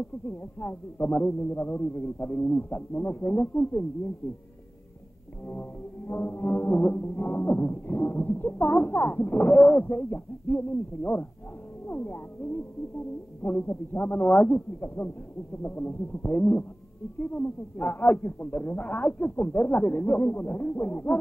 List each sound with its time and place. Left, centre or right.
0.3 s speech: left
5.4 s speech: left